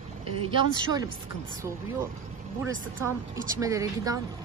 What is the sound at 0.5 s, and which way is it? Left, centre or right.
Speech, centre.